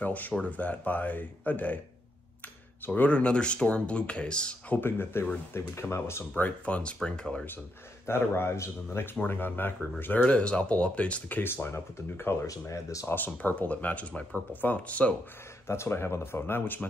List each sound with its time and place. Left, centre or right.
0.0 s speech: left
2.9 s speech: left
4.7 s speech: left
5.5 s speech: left
6.3 s speech: left
8.1 s speech: left
9.1 s speech: left
10.2 s speech: left
11.4 s speech: left
13.1 s speech: left
15.6 s speech: left